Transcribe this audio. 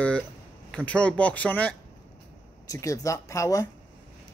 Control box on it to give that power.